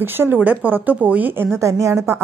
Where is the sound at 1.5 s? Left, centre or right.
Right.